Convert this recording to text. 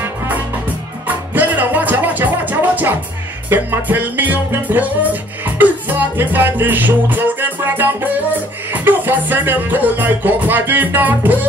Tell me now, watch out, watch out, watch out, watch out. Them a tell me how them go. Big 45 they shoot out them brother ball. No for send them go like up at the North Pole.